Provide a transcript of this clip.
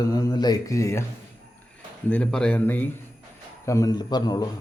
ഒന്ന് ലൈക്ക് ചെയ്യുക. എന്തെങ്കിലും പറയാനുണ്ടെങ്കിൽ കമൻറ്റിൽ പറഞ്ഞോളൂ.